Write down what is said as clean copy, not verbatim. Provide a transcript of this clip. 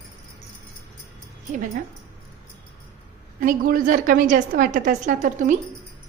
हे बघा, आणि गूळ जर कमी जास्त वाटत असला तर तुम्ही